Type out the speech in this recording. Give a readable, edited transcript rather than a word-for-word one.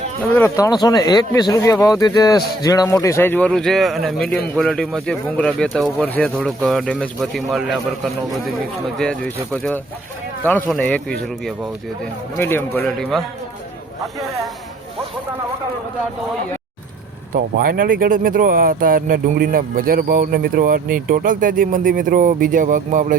મિત્રો, 321 રૂપિયા ભાવ થયો છે. ઝીણા મોટી સાઈઝ વાળું છે અને મીડિયમ ક્વોલિટીમાં છે. ભૂંગરા બેતા ઉપર છે, થોડુંક ડેમેજ પતિ માલ ને આ પ્રકારનું બધું મિક્સમાં છે, જોઈ શકો છો. 321 રૂપિયા ભાવ થયો છે મીડિયમ ક્વોલિટીમાં. તો ફાઇનલી ખેડૂત મિત્રો, આ હતા આજના ડુંગળીના બજાર ભાવને. મિત્રો, આજની ટોટલ તેજી મંદી. મિત્રો, બીજા ભાગમાં આપણે.